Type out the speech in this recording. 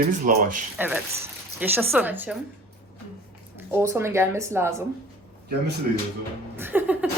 Lavaş. Evet. Yaşasın. Açım. Oğuzhan'ın gelmesi lazım. Gelmesi de iyi o zaman.